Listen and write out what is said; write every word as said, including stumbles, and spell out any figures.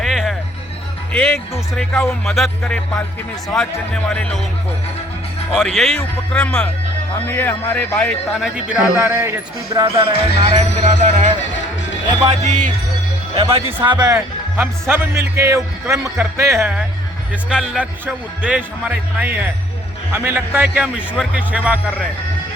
हैं, एक दूसरे का वो मदद करे पालकी में साथ चलने वाले लोगों को। और यही उपक्रम हम ये हमारे भाई तानाजी बिरादर है, एच पी बिरादर है, नारायण बिरादर है, एबाजी एबाजी साहब है, हम सब मिलके ये उपक्रम करते हैं। इसका लक्ष्य उद्देश्य हमारा इतना ही है, हमें लगता है कि हम ईश्वर की सेवा कर रहे हैं।